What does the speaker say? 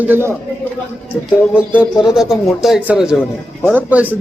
गेलो तर तो बोलतोय परत आता मोठा एक्सरा जेवण आहे, परत पैसे.